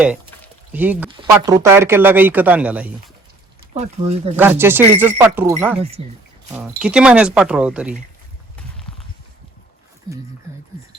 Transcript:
ही पाटरू तयार केला का विकत आणलेला ही? पाठवू. घरच्या शेळीच पाटरू ना? किती महिन्याचं पाटरू आहे तरी? काय?